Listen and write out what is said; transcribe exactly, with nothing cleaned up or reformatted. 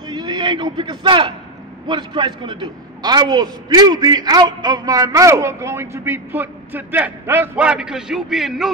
You ain't gonna pick a side. What is Christ gonna do? I will spew thee out of my mouth. You are going to be put to death. That's why, because you being new.